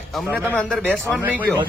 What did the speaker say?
અમને તમે અંદર બેસવાનું નહીં કહો.